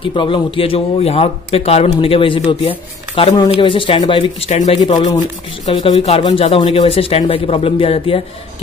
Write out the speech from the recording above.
की प्रॉब्लम होती है, जो यहाँ पे कार्बन होने की वजह से भी होती है। कार्बन होने की वजह से स्टैंड बाई की प्रॉब्लम, कभी कभी कार्बन ज़्यादा होने की वजह से स्टैंड बाई की प्रॉब्लम भी आ जाती है।